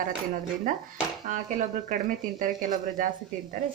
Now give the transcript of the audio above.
ಖಾರ ತಿನ್ನೋದ್ರಿಂದ. ಕೆಲವೊಬ್ರು ಕಡಿಮೆ ತಿಂತಾರೆ, ಕೆಲವೊಬ್ರು ಜಾಸ್ತಿ ತಿಂತಾರೆ.